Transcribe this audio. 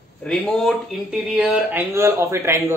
Remote interior angle of a triangle.